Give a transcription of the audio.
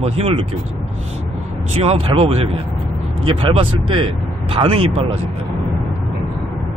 한번 힘을 느껴보세요. 지금 한번 밟아보세요. 그냥 이게 밟았을 때 반응이 빨라진다.